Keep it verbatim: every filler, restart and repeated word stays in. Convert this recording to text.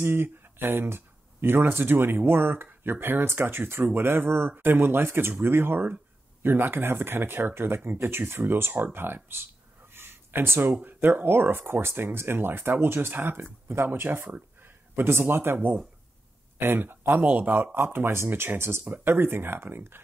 And you don't have to do any work, your parents got you through whatever, then when life gets really hard, you're not gonna have the kind of character that can get you through those hard times. And so there are, of course, things in life that will just happen without much effort, but there's a lot that won't. And I'm all about optimizing the chances of everything happening.